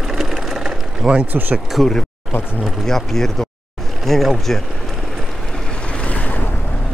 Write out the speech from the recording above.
Łańcuszek kurwa padł znowu, ja pierdolę. Nie miał gdzie.